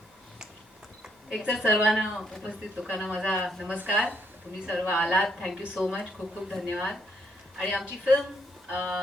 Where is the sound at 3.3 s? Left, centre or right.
Centre.